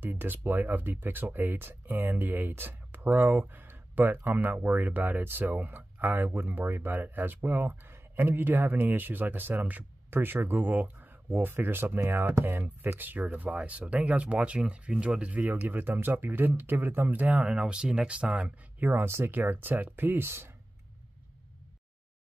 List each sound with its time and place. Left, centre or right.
0.0 s speech: right
12.4 s speech: right
15.4 s speech: right
18.9 s speech: right